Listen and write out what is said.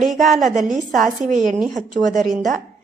ಚಳಿಗಾಲದಲ್ಲಿ ಸಾಸಿವೆ ಎಣ್ಣೆ ಹಚ್ಚುವುದರಿಂದ.